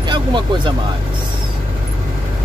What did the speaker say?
E alguma coisa a mais.